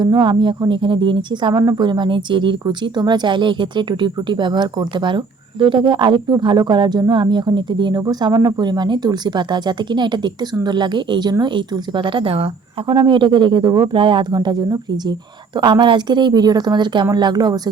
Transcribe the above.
জন্য আমি এখন এখানে দিয়ে নিচ্ছি সামান্য পরিমাণে চেরির কুচি। তোমরা চাইলে এক্ষেত্রে টুটি ফ্রুটি ব্যবহার করতে পারো। তো এটাকে আরেকটু ভালো করার জন্য আমি এখন এতে দিয়ে নেবো সামান্য পরিমাণে তুলসী পাতা, যাতে কিনা এটা দেখতে সুন্দর লাগে, এই জন্য এই তুলসী পাতাটা দেওয়া। এখন আমি এটাকে রেখে দেবো প্রায় আধ ঘন্টার জন্য ফ্রিজে। তো আমার আজকের এই ভিডিওটা তোমাদের কেমন লাগলো অবশ্যই।